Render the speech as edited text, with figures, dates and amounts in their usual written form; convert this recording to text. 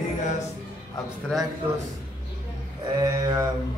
Abstractos.